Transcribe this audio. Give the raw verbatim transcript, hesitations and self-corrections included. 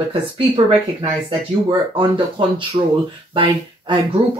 Because people recognize that you were under control by a group.